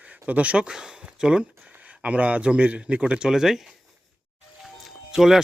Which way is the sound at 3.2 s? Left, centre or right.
Centre.